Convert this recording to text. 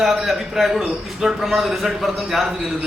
ಆಗಲಿ ಅಭಿಪ್ರಾಯಗಳು ಇಷ್ಟು ದೊಡ್ಡ ಪ್ರಮಾಣದ ರಿಸಲ್ಟ್ ಬರ್ತಂತ ಯಾರಿಗೂ.